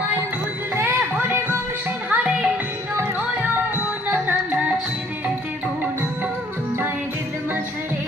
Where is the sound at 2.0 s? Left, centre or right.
Right.